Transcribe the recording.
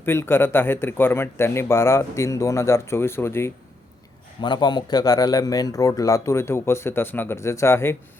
Fill करत आहेत requirement, त्यांनी 12/3/2024 रोजी मनपा मुख्य कार्यालय, मेन रोड, लातूर येथे उपस्थित असणं गरजेचं आहे.